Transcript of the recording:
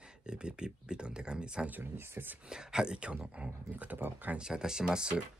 ピリピ人の手紙3章の20節。はい、今日の御言葉を感謝いたします。